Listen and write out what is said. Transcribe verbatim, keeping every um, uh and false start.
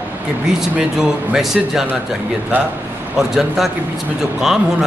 के बीच में जो मैसेज जाना चाहिए था और जनता के बीच में जो काम होना।